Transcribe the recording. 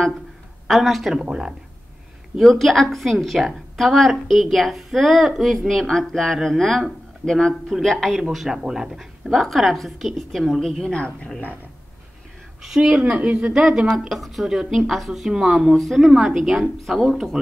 Almashtirib oladi yoki aksincha, tovar egasi o'z ne'matlarini, demak, pulga ayirboshlab oladi va qarabsizki, iste'molga yo'naltiriladi. Shu yerni o'zida, demak, iqtisodiyotning asosiy muammosi nima degan savol tug'iladi.